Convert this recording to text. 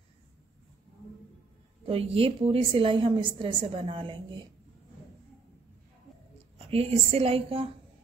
तो ये पूरी सिलाई हम इस तरह से बना लेंगे। अब ये इस सिलाई का।